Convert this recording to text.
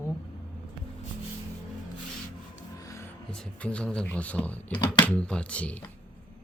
이제 빙상장 가서 입을 긴 바지.